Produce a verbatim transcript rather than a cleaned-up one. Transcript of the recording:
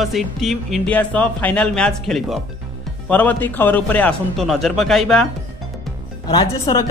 ସେଇ team India ସହ final match ଖେଳିବ। ପରବର୍ତ୍ତୀ ଖବର ଉପରେ ଆସନ୍ତୁ ନଜର ପକାଇବା। ରାଜ୍ୟ ସରକାର।